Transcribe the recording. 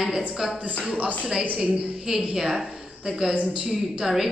And it's got this little oscillating head here that goes in two directions.